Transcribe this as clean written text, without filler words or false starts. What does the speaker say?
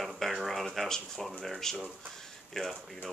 Of bang around and have some fun in there. So, yeah,